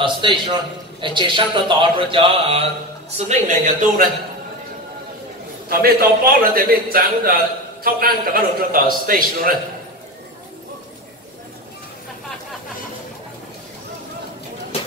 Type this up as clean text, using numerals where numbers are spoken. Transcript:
Stage rồi, chỉ sang tao tỏ rồi cho sinh linh này nhà tu này. Thằng mấy tao bỏ là để mấy trắng là thóc ăn cả cái đồ cho tao stage luôn này.